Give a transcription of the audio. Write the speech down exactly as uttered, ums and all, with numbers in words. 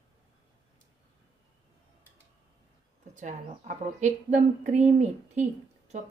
તો ચાલો, આપણો એકદમ ક્રીમી થીક.